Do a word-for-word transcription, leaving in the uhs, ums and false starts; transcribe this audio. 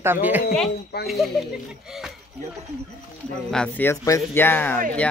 También. Un pan y... Así es, pues ya, ya.